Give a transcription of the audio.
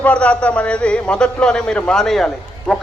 పదార్థం అనేది మొదట్లోనే మీరు మానేయాలి.